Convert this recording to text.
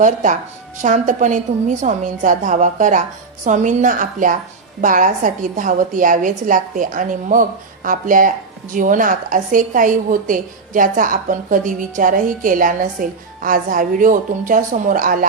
करता शांतपणे तुम्ही स्वामींचा धावा करा. स्वामींना आपल्या बाळासाठी धावत यावेच लागते आणि मग आपल्या जीवनात असे काही होते ज्याचा आपण कधी विचारही केला नसेल. आज हा व्हिडिओ तुमच्यासमोर आला.